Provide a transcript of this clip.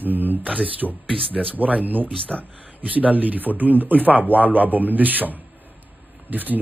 That is your business. What I know is that you see that lady for doing, if I abomination.